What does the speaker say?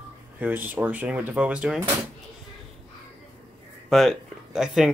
who was just orchestrating what Devoe was doing. But I think